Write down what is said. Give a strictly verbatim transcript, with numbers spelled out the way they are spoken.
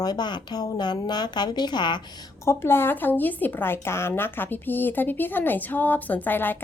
ร้อย บาทเท่านั้นนะคะพี่ๆค่ะ ครบแล้วทั้ง ยี่สิบ รายการนะคะพี่ๆถ้าพี่ๆท่านไหนชอบสนใจราย